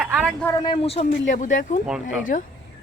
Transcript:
আর এক ধরনের মুসম্বির লেবু দেখুন, এই যে।